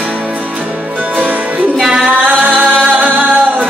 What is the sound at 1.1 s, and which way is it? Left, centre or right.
Music, right.